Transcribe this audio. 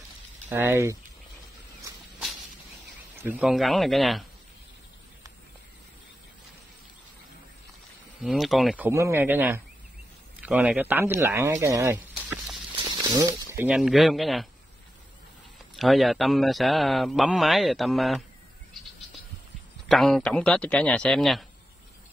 Đây. Được con rắn này cả nhà. Ừ, con này khủng lắm nha cả nhà. Con này có 8-9 lạng á cả nhà ơi. Ừ, chạy nhanh ghê không cả nhà. Thôi giờ Tâm sẽ bấm máy rồi Tâm cân tổng kết cho cả nhà xem nha.